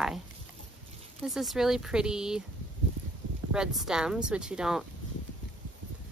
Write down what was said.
This is really pretty red stems, which you don't